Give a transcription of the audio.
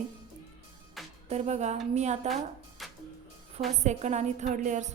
तर बघा, मी आता फर्स्ट, सेकंड आणि थर्ड लेअर्स.